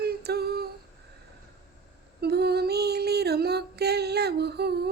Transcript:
ಭೂಮಿಲಿರೋ ಮೊಗ್ಗೆಲ್ಲವೂ.